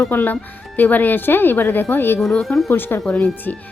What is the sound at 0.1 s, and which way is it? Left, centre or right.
Speech, left.